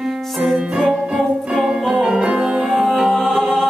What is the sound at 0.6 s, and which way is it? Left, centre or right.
Music, centre.